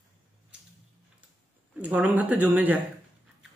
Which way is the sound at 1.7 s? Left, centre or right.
Centre.